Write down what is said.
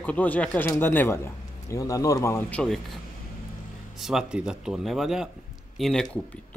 Ko dođe, ja kažem da ne valja. I onda normalan čovjek shvati da to ne valja i ne kupi to.